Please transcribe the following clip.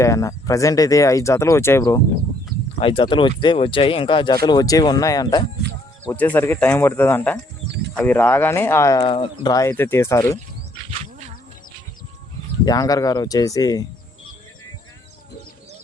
అన్న. ప్రజెంట్ అయితే 5 జతలు వచ్చాయి బ్రో. 5 జతలు వచ్చాయి. ఇంకా జతలు వచ్చేవి ఉన్నాయంట. వచ్చేసరికి టైం పడుతుందంట. అవి రాగానే ఆ డ్రా అయితే తీస్తారు. యాంకర్ గారు వచ్చేసి.